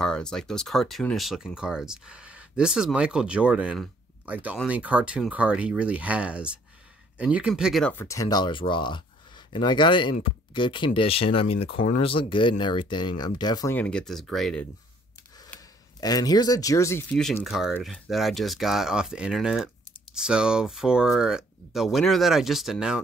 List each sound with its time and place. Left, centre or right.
0.0 s speech: centre
15.4 s speech: centre